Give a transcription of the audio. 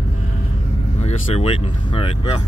I guess they're waiting. All right, well,